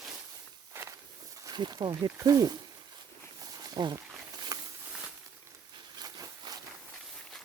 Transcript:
เห็ดก่อเห็ดพึ่ง ออก